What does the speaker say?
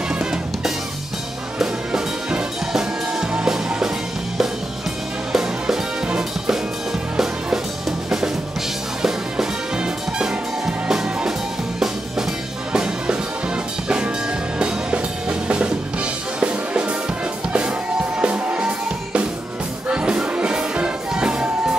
(no speech)